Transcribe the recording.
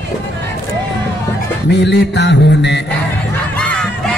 Milih tahune.